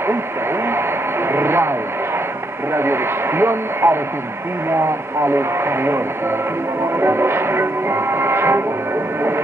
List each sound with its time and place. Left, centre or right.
1.3 s music: right
2.7 s music: right
5.2 s music: right
7.0 s music: right